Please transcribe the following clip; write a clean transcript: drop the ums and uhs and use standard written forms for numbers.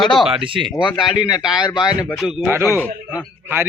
તો કાઢશી. હવે ગાડીને ટાયર બાયર ને બધું જોવું હારું. પડશે. હા. હારી.